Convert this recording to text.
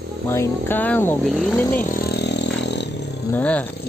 Mainkan mobil ini nih. Nah,